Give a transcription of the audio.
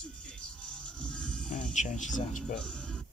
And changes that a bit.